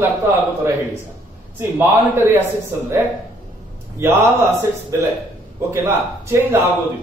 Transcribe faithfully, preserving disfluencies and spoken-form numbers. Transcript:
ಅರ್ಥ ಆಗೋ ತರ ಹೇಳಿ sir. C, monetary assets ಅಂದ್ರೆ ಯಾವ ಅಸೆಟ್ಸ್ ಬೆಲೆ, ಓಕೆನಾ, ಚೇಂಜ್ ಆಗೋದಿಲ್ಲ.